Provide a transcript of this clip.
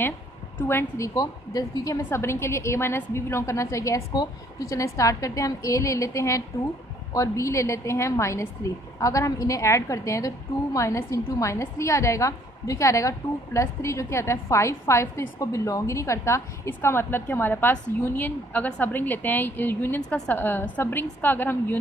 हैं 2 एंड 3 को, जैसे क्योंकि हमें सबरिंग के लिए ए minus B belong करना चाहिए एस को, तो चलें स्टार्ट करते हैं। हम ए ले लेते हैं 2 और बी ले लेते हैं -3। अगर हम इन्हें ऐड करते हैं तो 2 minus into -3 आ जाएगा, जो क्या आ जाएगा 2 प्लस 3, जो कि आता है 5। 5 तो इसको बिलोंग ही नहीं करता। इसका मतलब कि हमारे पास यूनियन अगर सबरिंग लेते हैं, यूनियंस का सबरिंग्स का अगर हम।